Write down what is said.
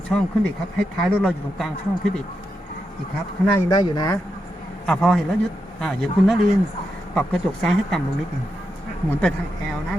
ช่องขึ้นอีกครับ ให้ท้ายรถเราอยู่ตรงกลางช่องขึ้นอีก อีกครับ ข้างหน้ายังได้อยู่นะ พอเห็นแล้วหยุดเดี๋ยวคุณนรินทร์ปรับกระจกซ้ายให้ต่ำลงนิดนึง หมุนไปทาง L นะ